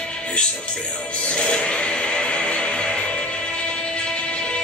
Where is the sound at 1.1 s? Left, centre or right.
Left.